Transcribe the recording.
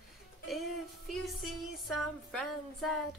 If you see some friends at